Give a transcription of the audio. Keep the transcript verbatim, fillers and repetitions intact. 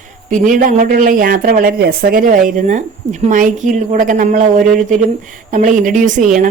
പിന്നീട് അങ്ങോട്ടുള്ള യാത്ര വളരെ രസകരമായിരുന്നു. മൈക്കിൽ കൂടെയൊക്കെ നമ്മൾ ഓരോരുത്തരും നമ്മളെ ഇൻട്രൊഡ്യൂസ് ചെയ്യണം.